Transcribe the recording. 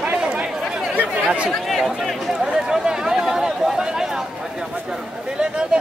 Ranchi.